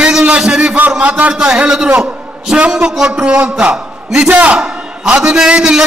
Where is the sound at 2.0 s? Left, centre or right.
Centre.